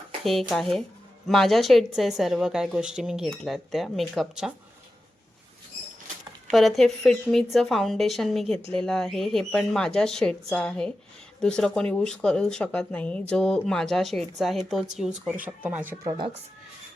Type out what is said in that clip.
हे एक आहे. माझ्या शेडचं आहे. सर्व काय गोष्टी मी घेतल्या आहेत त्या मेकअपच्या. परत हे फिटमीचं फाउंडेशन मी घेतलेलं आहे. हे पण माझ्याच शेडचं आहे, दुसरं कोणी यूज करू शकत नाही. जो माझ्या शेडचा आहे तोच यूज करू शकतो माझे प्रोडक्ट्स.